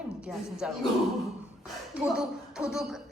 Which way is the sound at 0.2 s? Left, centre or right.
Centre.